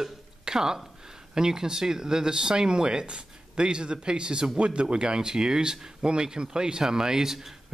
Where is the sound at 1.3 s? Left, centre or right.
Right.